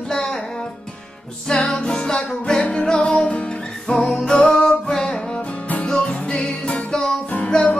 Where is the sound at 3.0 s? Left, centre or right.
Left.